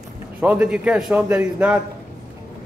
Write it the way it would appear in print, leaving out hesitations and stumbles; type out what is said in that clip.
Show him that you care. Show him that he's not.